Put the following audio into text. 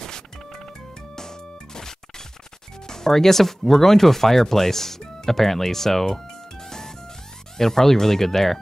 Or I guess if we're going to a fireplace, apparently, so it'll probably be really good there.